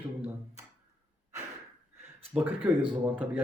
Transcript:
Bundan. Bakırköy'deyiz o zaman tabii.